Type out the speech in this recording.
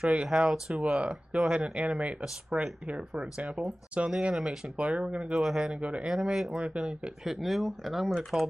How to go ahead and animate a sprite here, for example. So in the animation player, we're going to go ahead and go to animate. We're going to hit new, and I'm going to call